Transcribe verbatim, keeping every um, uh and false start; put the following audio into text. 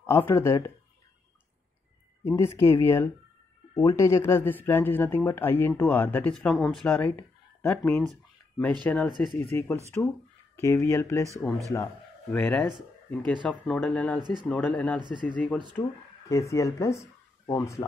After that, in this K V L, voltage across this branch is nothing but I into R, that is from Ohm's law, right? That means mesh analysis is equals to K V L plus Ohm's law, whereas in case of nodal analysis, nodal analysis is equals to K C L plus Ohm's law.